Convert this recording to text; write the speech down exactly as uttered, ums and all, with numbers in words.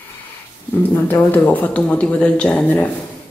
Un'altra volta avevo fatto un motivo del genere.